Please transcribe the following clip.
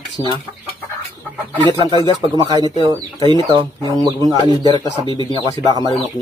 Niya. Ingat lang kayo guys pag kumakain kayo nito, yung wag mong ano direkta sa bibig niyo kasi baka malunok niyo.